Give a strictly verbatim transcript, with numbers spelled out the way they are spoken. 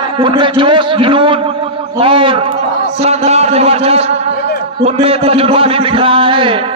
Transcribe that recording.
उनमें जोश, जुनून और शानदार जबरदस्त उनमें तजुर्बा भी दिख रहा है।